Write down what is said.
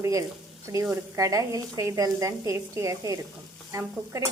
பொரியல் இப்படி ஒரு கடாயில் செய்தால் தான் டேஸ்டியாக இருக்கும். நாம் குக்கரில்.